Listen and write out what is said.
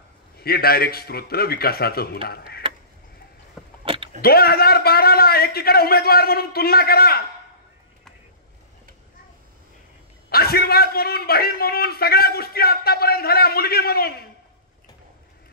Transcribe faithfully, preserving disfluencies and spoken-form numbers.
हे डायरेक्ट स्त्रोत विकासाचं होणार आहे. दोन हजार बाराला एकीकडे उमेदवार म्हणून तुलना करा, आशीर्वाद म्हणून, बहीण म्हणून, सगळ्या गोष्टी आतापर्यंत झाल्या, मुलगी म्हणून.